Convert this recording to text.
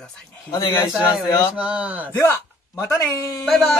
お願いしますよ。お願いします。では、またねー。バイバイ。